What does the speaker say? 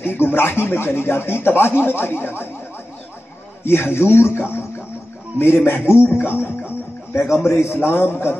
गुमराही में चली जाती, तबाही में चली जाती। ये हजूर का, मेरे महबूब का, पैगंबर इस्लाम का।